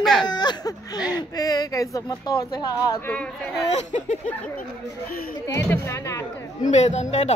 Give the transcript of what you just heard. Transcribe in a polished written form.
Eh, kayak semeton sehat tuh. Mbe tande.